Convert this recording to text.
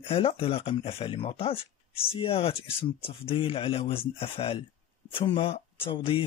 الآلة انطلاقا من أفعال المعطاة، صياغة اسم التفضيل على وزن أفعل، ثم توظيف.